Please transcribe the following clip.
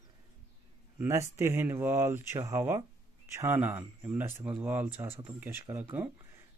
نستہِ ہٕنٛدۍ وال چھِ ہوا چھانان۔ یِم نستہِ منٛز وال چھِ آسان، تِم کیٛاہ چھِ کران کٲم؟